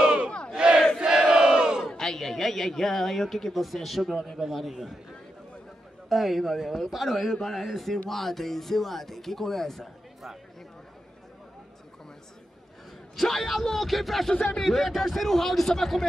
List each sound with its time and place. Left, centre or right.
0.0 s battle cry: right
0.6 s crowd: right
2.0 s a man's voice: centre
6.0 s a man's voice: centre
13.1 s a man's voice: centre